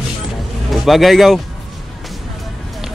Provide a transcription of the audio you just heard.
Bagay gaw.